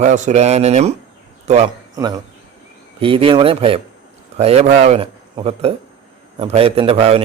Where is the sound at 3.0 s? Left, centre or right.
Right.